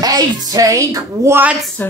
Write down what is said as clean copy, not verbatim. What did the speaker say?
Egg tank? What?